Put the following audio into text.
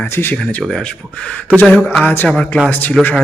আছি সেখানে চলে আসবো। তো যাই হোক, আজ আমার ক্লাস ছিল সারা।